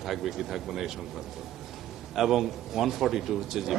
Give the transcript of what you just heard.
থাকবে কি থাকবে না এই সংক্রান্ত, এবং 142 হচ্ছে যে।